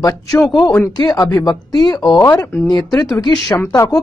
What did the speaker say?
बच्चों को उनके अभिव्यक्ति और नेतृत्व की क्षमता को।